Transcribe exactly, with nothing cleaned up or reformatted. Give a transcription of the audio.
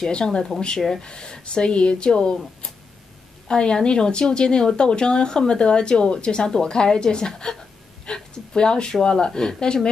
学生的同时，所以就，哎呀，那种纠结，那种斗争，恨不得就就想躲开，就想就不要说了。但是没。